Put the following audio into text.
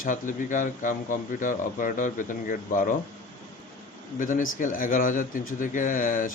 সাতলিপিকার cum computer operator, বেতন grade 12, বেতন scale 11,300 থেকে।